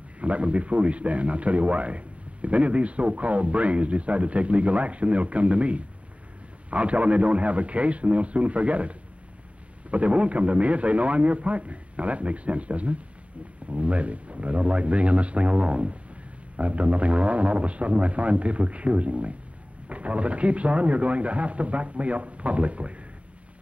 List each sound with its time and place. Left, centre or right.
0.2 s a man's voice: right